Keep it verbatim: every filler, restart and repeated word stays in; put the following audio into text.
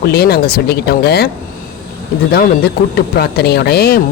நாங்கள் சொல்லிக்கிட்டோங்க. இதுதான் வந்து கூட்டு பிரார்த்தனையோட.